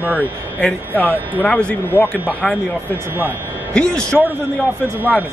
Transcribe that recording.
Murray. And when I was even walking behind the offensive line, he is shorter than the offensive lineman.